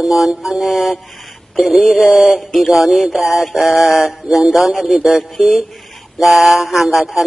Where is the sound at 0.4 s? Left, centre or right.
Centre.